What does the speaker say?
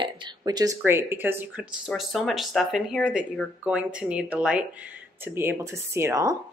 Which is great because you could store so much stuff in here that you're going to need the light to be able to see it all.